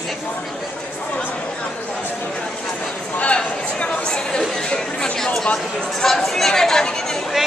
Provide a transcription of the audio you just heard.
Pretty much know about the business.